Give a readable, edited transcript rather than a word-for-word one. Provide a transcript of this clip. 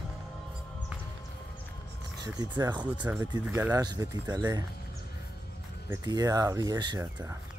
שתצא החוצה ותתגלש ותתעלה ותהיה האריה שאתה.